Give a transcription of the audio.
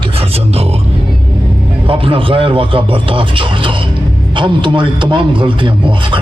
के फर्जंद हो, अपना गैर वाका बर्ताव छोड़ दो। हम तुम्हारी तमाम गलतियां मुआफ कर।